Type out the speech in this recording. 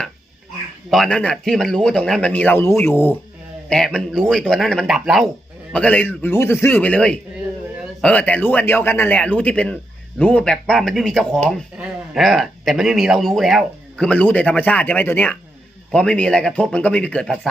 ตอนนั้นน่ะ ที่มันรู้ตรงนั้นมันมีเรารู้อยู่ แต่มันรู้ไอ้ตัวนั้นน่ะมันดับเรา มันก็เลยรู้ซื่อๆไปเลย เออ แต่รู้อันเดียวกันนั่นแหละ รู้ที่เป็นรู้แบบว่ามันไม่มีเจ้าของ เออ แต่มันไม่มีเรารู้แล้ว คือมันรู้โดยธรรมชาติใช่ไหมตัวเนี้ย พอไม่มีอะไรกระทบมันก็ไม่มีเกิดผัสสะ